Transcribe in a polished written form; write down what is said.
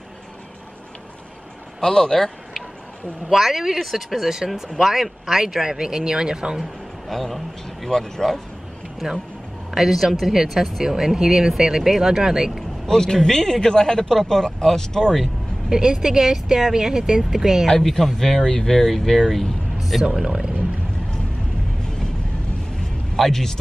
Hello there. Why did we just switch positions? Why am I driving and you on your phone? I don't know. You want to drive? No. I just jumped in here to test you, and he didn't even say, like, babe, I'll drive. Like, well, it was convenient because I had to put up a story. An Instagram story on his Instagram. I've become very, very, very... So annoying. IG story.